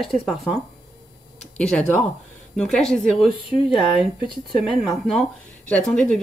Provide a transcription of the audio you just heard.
Acheté ce parfum et j'adore. Donc là, je les ai reçus il y a une petite semaine maintenant. J'attendais de